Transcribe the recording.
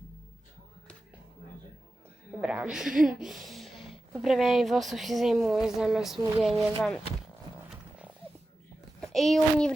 Dobra. Poprawianiem włosów się zajmuję zamiast mówienia wam. I.